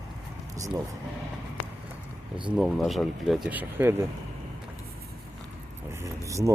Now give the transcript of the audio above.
Знов. Знов, на жаль, кляті шахеди. Знов.